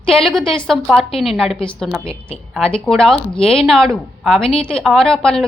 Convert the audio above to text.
తెలుగుదేశం పార్టీని నడిపిస్తున్న వ్యక్తి, అది కూడా ఏనాడు అవినీతి ఆరోపణలు.